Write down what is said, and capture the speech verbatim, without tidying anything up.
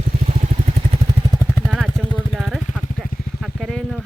ഇതാണ് അച്ചൻകോവിലാറ്. അക്ക അക്കരെ നിന്ന്.